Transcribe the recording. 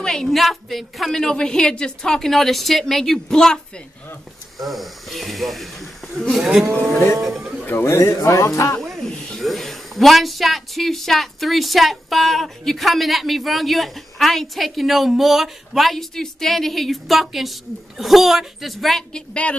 Ain't nothing coming over here just talking all the shit, man. You bluffing. Go in. One shot, two shot, three shot, five. You coming at me wrong. I ain't taking no more. Why you still standing here, you fucking whore? This rap get battle.